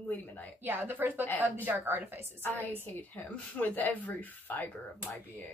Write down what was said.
Lady Midnight. Yeah, the first book of the Dark Artifices series. I hate him with every fiber of my being.